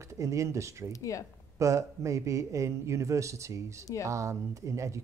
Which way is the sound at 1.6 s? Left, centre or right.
Right.